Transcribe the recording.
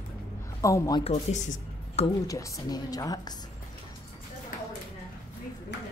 Oh my God, this is gorgeous in here, Jax. There's a hole in there.